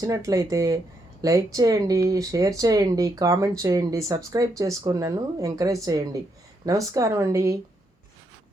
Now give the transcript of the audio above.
నచ్చినట్లయితే లైక్ చేయండి, షేర్ చేయండి, కామెంట్ చేయండి, సబ్స్క్రైబ్ చేసుకుని నన్ను ఎంకరేజ్ చేయండి. నమస్కారం అండి.